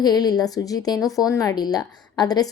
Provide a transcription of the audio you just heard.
ಹೇಳಿಲ್ಲ, ಸುಜಿತ್ ಏನೂ ಫೋನ್ ಮಾಡಿಲ್ಲ. ಆದರೆ.